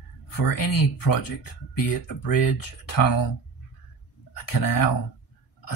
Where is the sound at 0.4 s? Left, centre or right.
Left.